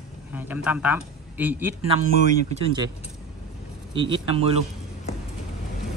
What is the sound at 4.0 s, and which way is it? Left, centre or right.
Speech, centre.